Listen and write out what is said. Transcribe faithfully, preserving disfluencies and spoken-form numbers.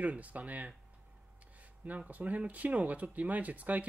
るんですかね。なんかその辺の機能がちょっといまいち使い切